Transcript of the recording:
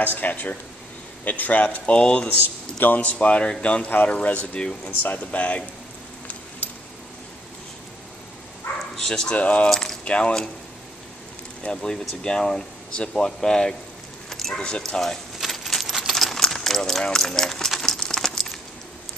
Catcher. It trapped all the gun splatter, gunpowder residue inside the bag. It's just a gallon, yeah, I believe it's a gallon Ziploc bag with a zip tie. Here are the rounds in there.